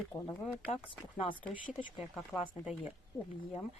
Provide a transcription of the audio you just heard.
Силіконовою, так, з пухнастою щіточкою, яка класно дає об'єм.